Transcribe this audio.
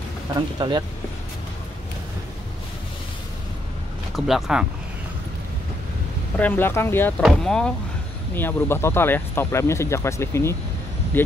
Sekarang kita lihat ke belakang. Rem belakang dia tromol. Ini ya berubah total ya stop lampnya sejak facelift ini. Dia